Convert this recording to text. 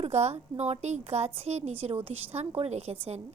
দুর্গা নটি গাছে নিজের অধিষ্ঠান করে রেখেছেন।